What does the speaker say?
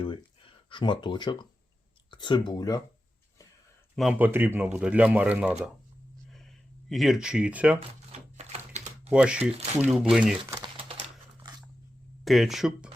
Шматочок, цибуля. Нам потрібно буде для маринада гірчиця, ваші улюблені кетчуп.